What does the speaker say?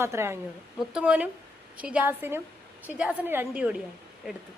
മാത്രമേ വാങ്ങിയുള്ളൂ. മുത്തുമോനും ഷിജാസിന് 2 ജോഡിയാണ് എടുത്തു.